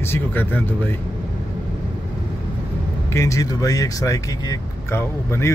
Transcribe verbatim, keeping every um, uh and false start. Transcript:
इसी को कहते हैं दुबई। केंजी दुबई एक सराइकी की एक वो बनी।